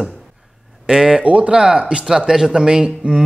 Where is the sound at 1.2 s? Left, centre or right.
Right.